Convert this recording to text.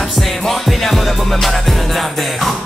Say 뭐 피냐 물어보면 말하면 담배.